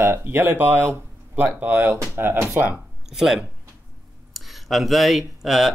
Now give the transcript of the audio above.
Yellow bile, black bile, and phlegm. And they